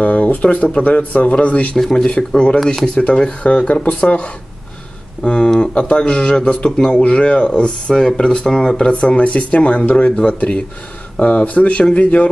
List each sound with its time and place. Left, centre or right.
0.0 s speech: left
1.8 s speech: centre
2.0 s speech: left
2.6 s speech: centre
2.9 s speech: left
5.2 s speech: centre